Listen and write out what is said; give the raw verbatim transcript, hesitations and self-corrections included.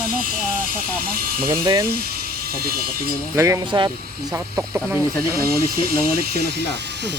Ano, ah, sa kama. Maganda yan. Sabi ko, katingin mo. Lagay mo sa sa tuktok ng Sabi ni Sadik, nangulis, nanguleksyon na sila.